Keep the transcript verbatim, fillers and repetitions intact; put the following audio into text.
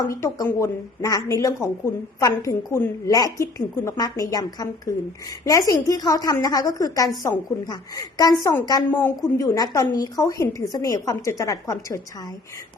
วิตกกังวลนะคะในเรื่องของคุณฝันถึงคุณและคิดถึงคุณมากๆในยามค่ำคืน และสิ่งที่เขาทำนะคะก็คือการส่องคุณค่ะ การส่องการมองคุณอยู่นะตอนนี้เขาเห็นถึงเสน่ห์ความเจิดจรัสความเฉิดฉาย